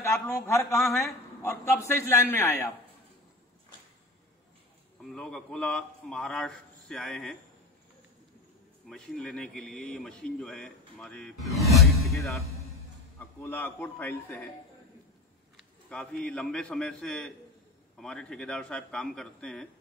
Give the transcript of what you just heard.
आप लोगों घर कहाँ है और कब से इस लाइन में आए आप? हम लोग अकोला महाराष्ट्र से आए हैं मशीन लेने के लिए। ये मशीन जो है हमारे फिरोज भाई ठेकेदार अकोला अकोट फाइल से है। काफ़ी लंबे समय से हमारे ठेकेदार साहब काम करते हैं।